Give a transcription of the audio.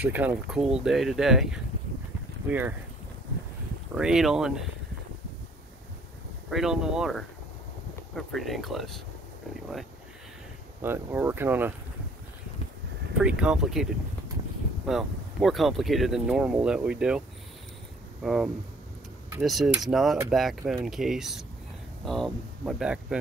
It's kind of a cool day today. We are right on the water. We're pretty dang close anyway. But we're working on a pretty complicated, well, more complicated than normal that we do. This is not a backbone case. My backbone